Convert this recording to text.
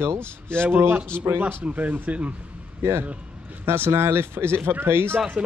Yeah, we'll blast and paint it. And, yeah. That's an iliff. Is it for peas? That's an